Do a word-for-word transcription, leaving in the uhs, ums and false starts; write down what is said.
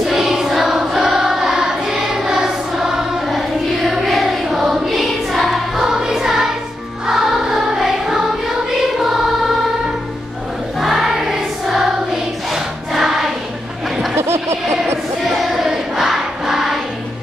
Please don't go out in the storm, but if you really hold me tight, hold me tight, all the way home you'll be warm. Oh, the fire is slowly dying, and our fear is still bye-bye.